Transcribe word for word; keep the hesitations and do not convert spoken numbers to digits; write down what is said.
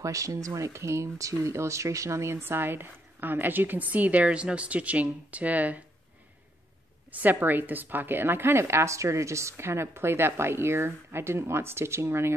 Questions when it came to the illustration on the inside. Um, as you can see, there's no stitching to separate this pocket. And I kind of asked her to just kind of play that by ear. I didn't want stitching running